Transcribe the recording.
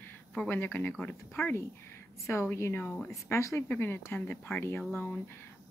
for when they're going to go to the party. So, you know, especially if they're going to attend the party alone.